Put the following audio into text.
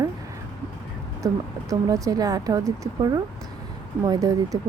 তোমরা চাইলে আটাও দিতে পারো, ময়দাও দিতে পারো।